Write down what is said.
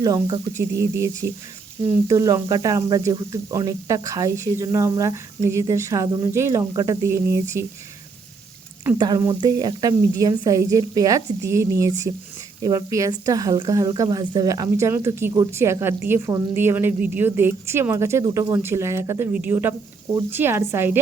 লঙ্কা কুচি দিয়ে দিয়েছি। তো লঙ্কাটা আমরা যেহেতু অনেকটা খাই, সেই জন্য আমরা নিজেদের স্বাদ অনুযায়ী লঙ্কাটা দিয়ে নিয়েছি। তার মধ্যে একটা মিডিয়াম সাইজের পেঁয়াজ দিয়ে নিয়েছি। এবার পেঁয়াজটা হালকা হালকা ভাজতে হবে। আমি জানো তো কী করছি, এক হাত দিয়ে ফোন দিয়ে মানে ভিডিও দেখছি, আমার কাছে দুটো ফোন ছিল, এক হাতে ভিডিওটা করছি আর সাইডে।